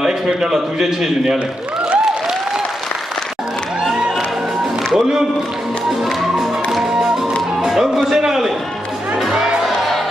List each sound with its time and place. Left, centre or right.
0.0 s a man's voice: centre
3.8 s music: centre
4.9 s a man's voice: centre
6.3 s music: centre
7.6 s speech: centre
9.3 s speech: centre